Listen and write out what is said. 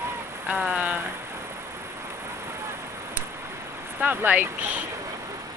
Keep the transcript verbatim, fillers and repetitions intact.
Uh, stop, like.